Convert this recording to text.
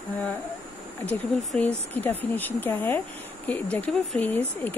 adjectival phrase की definition क्या है कि एडजेक्टिवल फ्रेज एक